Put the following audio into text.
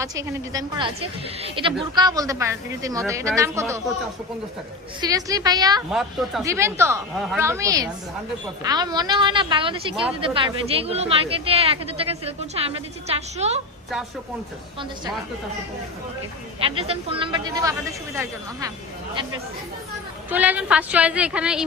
আছে, এখানে ডিজাইন করা আছে। এটা বুরকাও বলতে পারেন রীতিমতো। এটার দাম কত? মাত্র 450 টাকা। সিরিয়াসলি ভাইয়া? মাত্র 450। দিবেন তো? হ্যাঁ, প্রমিস? 100%। আমার মনে হয় না বাংলাদেশে কেউ দিতে পারবে। যেগুলো মার্কেটে 1000 টাকা সেল করছে, আমরা দিচ্ছি 400 450। 50 টাকা। মাত্র 450 টাকা। ওকে, address and phone number দিয়ে দেবো আপনাদের সুবিধার জন্য। হ্যাঁ, অ্যাড্রেস। চলে আসবেন ফার্স্ট চয়েসে এখানে।